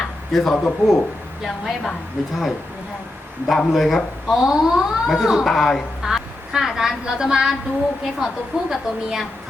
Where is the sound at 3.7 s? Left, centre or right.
Centre.